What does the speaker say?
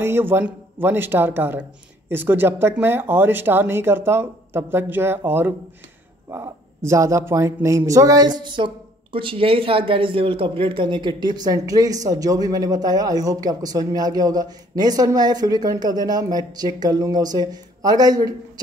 ये one star car है, इसको जब तक मैं और स्टार नहीं करता तब तक जो है और ज़्यादा पॉइंट नहीं मिलेगा। सो गाइस, कुछ यही था गैरेज लेवल को अपग्रेड करने के tips and tricks, और जो भी मैंने बताया I hope कि आपको समझ में आ गया होगा। नहीं समझ में आया फिर भी कमेंट कर देना, मैं चेक कर लूँगा उसे। और गाइस।